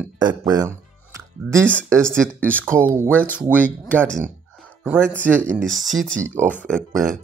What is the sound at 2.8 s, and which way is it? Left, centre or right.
Speech, centre.